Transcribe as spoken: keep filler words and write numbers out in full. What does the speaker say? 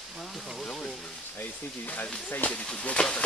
I think he has decided to go back.